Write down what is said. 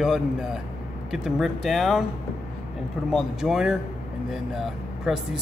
Go ahead and get them ripped down and put them on the jointer, and then press these.